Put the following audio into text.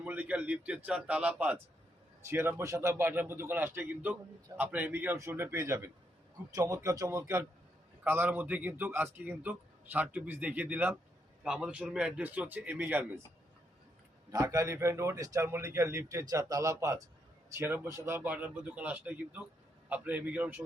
মল্লিকার লিফটের 4, তালা 5, 96, 97, 98 দোকান আসলে কিন্তু আপনার এমি গার্মেন্টস শোরুমে পেয়ে যাবেন। খুব চমৎকার চমৎকার কালারের মধ্যে কিন্তু আজকে কিন্তু শার্ট পিস দেখিয়ে দিলাম। তো আমাদের শোরুমের অ্যাড্রেসটা হচ্ছে এমি garments, Dhaka elephant road, star মল্লিকার লিফটের 4, তালা 5, 96, 97, 98 দোকান আসলে কিন্তু আপনার এমি গার্মেন্টস।